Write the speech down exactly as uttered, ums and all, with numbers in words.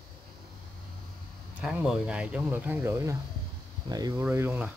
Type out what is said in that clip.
Tháng mười ngày chứ không được tháng rưỡi nè. Này Ivory luôn nè.